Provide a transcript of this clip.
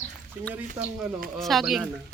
Senyoritang ano, Saging. Banana.